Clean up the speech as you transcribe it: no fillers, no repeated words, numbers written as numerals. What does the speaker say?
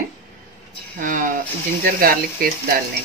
Ginger garlic paste डालने।